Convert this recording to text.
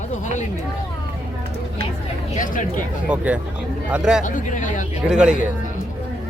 ಅದು ಹೊರಲಿಂದ ಕ್ಯಾಸ್ಟರ್ಡ್ cake. Okay, ಅಂದರೆ ಅದು ಗಿಡಗಳಿಗೆ ಹಾಕ್ತಾರೆ. ಗಿಡಗಳಿಗೆ.